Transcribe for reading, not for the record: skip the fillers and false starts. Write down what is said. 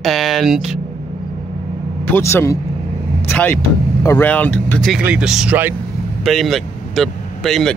And put some tape around, particularly the straight beam, that the beam that